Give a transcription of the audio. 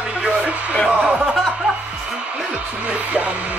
Migliore. No. Sulle fiamme.